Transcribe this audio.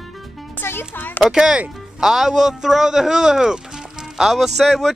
Okay, I will throw the hula hoop. I will say which.